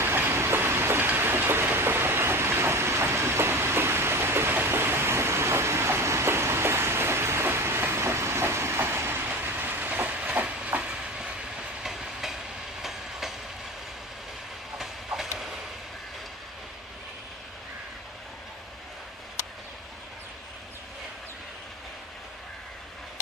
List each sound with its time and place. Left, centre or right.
0.0 s train: right; by 12.4 s centre
14.8 s train: centre